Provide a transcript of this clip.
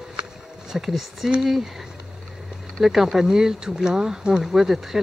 Sacristie, le campanile tout blanc, on le voit de très